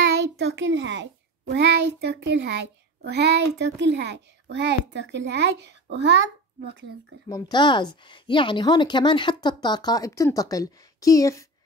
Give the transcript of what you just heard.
هاي تاكل هاي، وهاي تاكل هاي، وهاي تاكل هاي، وهاي تاكل هاي، وهذا باكلهم كلهم. ممتاز. يعني هون كمان حتى الطاقة بتنتقل. كيف؟